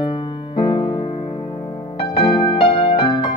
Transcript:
(no speech)